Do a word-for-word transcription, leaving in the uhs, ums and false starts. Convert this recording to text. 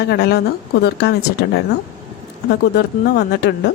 കടല ഒന്ന് കുതിർക്കാൻ വെച്ചിട്ടുണ്ടായിരുന്നു. അപ്പോൾ കുതിർന്ന് വന്നിട്ടുണ്ട്.